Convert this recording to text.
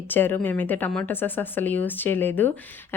ఇచ్చారు. మేమైతే టమాటా సాస్ అస్సలు యూజ్ చేయలేదు.